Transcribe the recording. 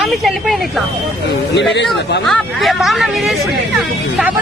ఇట్లా వెళ్ళిపోయింది ఇట్లా. పాము నా మీద వేసింది. కాకపోతే.